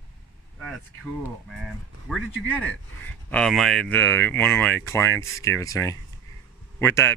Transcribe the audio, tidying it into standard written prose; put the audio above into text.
That's cool, man. Where did you get it? One of my clients gave it to me. With that.